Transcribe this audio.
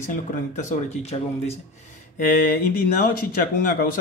Dicen los cronistas sobre Chibchacum, dice. Indignado Chibchacum a causa